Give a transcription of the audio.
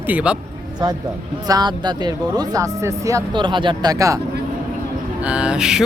কি বাপ? 4 দাঁত। 4 দাঁতের গরু চাচ্ছে 76,000 টাকা।